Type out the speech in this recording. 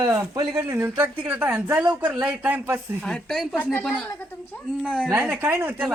पलीकडले नेऊन टाक तिकडे टाक आणि जा लवकर, लय टाइमपास. टाइमपास नाही पण. लागलं का तुमच्या? नाही. नाही नाही, काय नव्हतं त्याला.